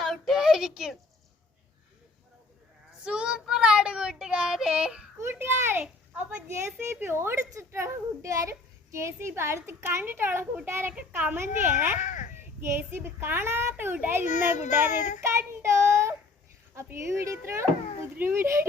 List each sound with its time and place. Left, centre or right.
0.0 s child singing: centre
3.0 s child singing: centre
5.2 s a child's voice: right